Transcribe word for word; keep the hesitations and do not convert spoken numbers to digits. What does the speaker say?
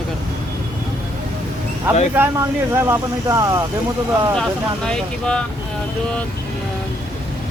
आपली काय मागणी आहे साहेब? आपण इथं बेमुदत आमचं असं म्हणणं आहे की बा अं, जो अं,